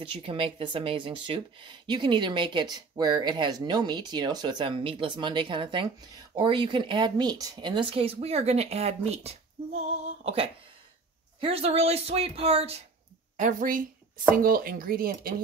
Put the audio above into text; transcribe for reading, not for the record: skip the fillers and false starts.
That you can make this amazing soup. You can either make it where it has no meat, you know, so it's a meatless Monday kind of thing, or you can add meat. In this case, we are going to add meat. Okay, here's the really sweet part. Every single ingredient in here.